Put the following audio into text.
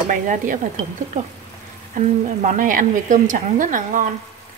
Bày ra đĩa và thưởng thức thôi. Ăn món này ăn với cơm trắng rất là ngon.